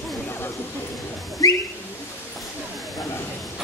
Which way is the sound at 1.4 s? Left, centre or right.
Left.